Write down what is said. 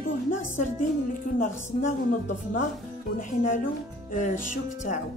وهنا السردين اللي كنا غسلناه ونظفناه ونحينا له الشوك تاعو.